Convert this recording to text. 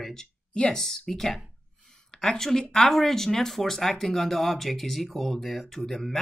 Yes, we can. Actually, average net force acting on the object is equal to the